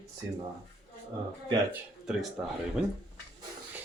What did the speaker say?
Ціна 5300 гривень.